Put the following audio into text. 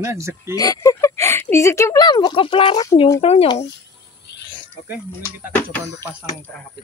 Di skip. Di skip lah, mbok kepelarak nyungkel nyong. Oke, mungkin kita akan coba untuk pasang perangkap ini.